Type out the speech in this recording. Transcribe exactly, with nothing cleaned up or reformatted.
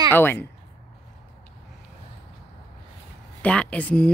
Owen. That is not.